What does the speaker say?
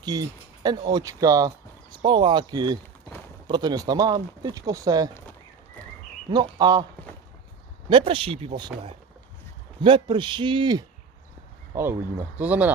NOčka, spalováky, protein tam mám, teďko se. No a neprší, píposové. Neprší! Ale uvidíme. To znamená,